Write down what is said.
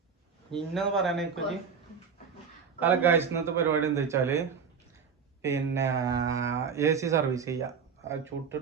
ഇന്നെന്ന് പറയാനേക്കുജി. അല്ല ഗൈസ്, ഇന്നത്തെ പരിപാടി എന്താ വെച്ചാല് പിന്നെ AC service ചെയ്യുക. ചുട്ട്.